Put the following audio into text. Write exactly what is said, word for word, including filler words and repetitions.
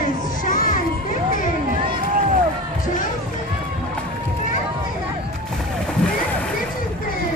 Sean Simmons, Joseph Hanson, Chris Richardson.